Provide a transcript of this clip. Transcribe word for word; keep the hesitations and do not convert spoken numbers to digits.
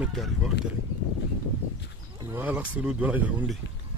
Voilà l'axe Douala Yaoundé.